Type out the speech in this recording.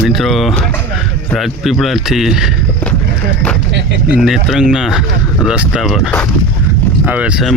મિત્રો, રાજપીપળાથી નેત્રંગના રસ્તા પર આવે છે.